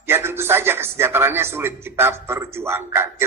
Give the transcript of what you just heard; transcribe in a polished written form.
Ya tentu saja kesejahteraannya sulit kita perjuangkan.